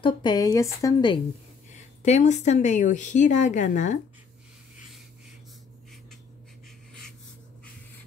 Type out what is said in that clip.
Onomatopeias também. Temos também o hiragana.